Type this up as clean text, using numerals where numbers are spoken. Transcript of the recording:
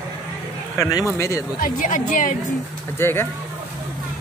खरण्याची mummy आहे त्याच्यात बहुतेक. आजी, आजी, आजी. आजी आहे का?